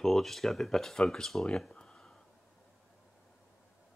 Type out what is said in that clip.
Board just to get a bit better focus for you.